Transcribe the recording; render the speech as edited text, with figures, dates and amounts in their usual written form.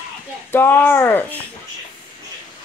Darsh.